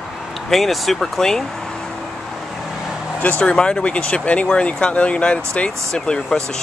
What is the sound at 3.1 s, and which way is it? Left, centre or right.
Speech, left.